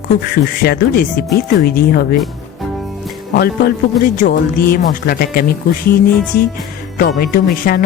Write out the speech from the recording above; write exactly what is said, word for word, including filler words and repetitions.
খুব সুস্বাদু রেসিপি তৈরি হবে। অল্প অল্প করে জল দিয়ে মশলাটাকে আমি কষিয়ে নিয়েছি। টমেটো মেশানো।